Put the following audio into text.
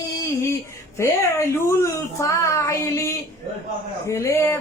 ফেলুল ফাইলি। ফেলে।